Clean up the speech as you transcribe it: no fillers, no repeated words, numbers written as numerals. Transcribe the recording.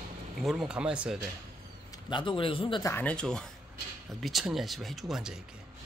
모르면 가만히 있어야 돼. 나도 그래. 손님한테 안 해줘. 미쳤냐, 씨발. 해주고 앉아 이게.